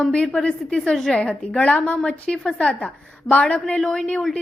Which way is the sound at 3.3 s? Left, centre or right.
Left.